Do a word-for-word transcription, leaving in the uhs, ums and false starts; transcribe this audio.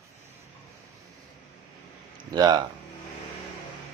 Ya.